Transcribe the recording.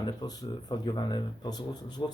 Foliowane pozłocone.